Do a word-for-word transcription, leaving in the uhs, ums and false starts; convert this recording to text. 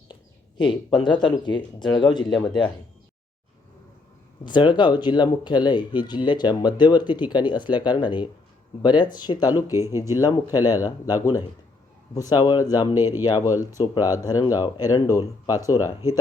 हे पंधरा तालुके जळगाव जिल्ह्यामध्ये आहे. जळगाव जिल्हा मुख्यालय हे जिल्ह्याच्या मध्यवर्ती ठिकाणी असल्याकारणाने बऱ्याचशे तालुके हे जिल्हा मुख्यालयाला लागून आहेत. भुसावळ, जामनेर, यावल, चोपडा, धरणगाव, एरंडोल, पाचोरा हे.